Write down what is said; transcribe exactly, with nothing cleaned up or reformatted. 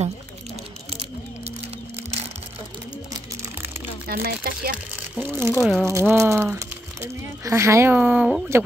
Không có rồi, wow. Hay hay ô.